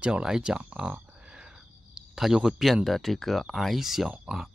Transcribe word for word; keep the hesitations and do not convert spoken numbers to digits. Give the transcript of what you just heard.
角来讲啊，它就会变得这个矮小啊。